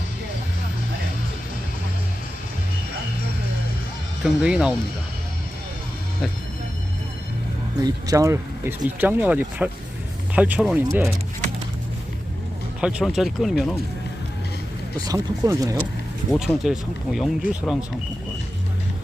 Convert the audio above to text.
등등이 나옵니다. 네. 입장료가 지금 8,000원인데 8,000원짜리 끊으면은 상품권을 주네요. 5,000원짜리 상품권, 영주사랑 상품권.